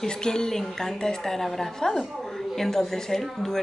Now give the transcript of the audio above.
Es que a él le encanta estar abrazado. Y entonces él duerme.